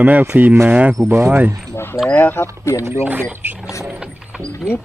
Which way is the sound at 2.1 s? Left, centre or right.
Left.